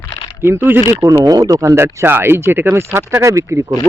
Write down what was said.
কিন্তু যদি কোনো দোকানদার চায় যে এটাকে আমি 7 টাকায় বিক্রি করব,